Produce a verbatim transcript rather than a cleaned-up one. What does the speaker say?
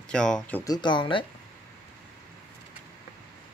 Cho chuột túi con đấy.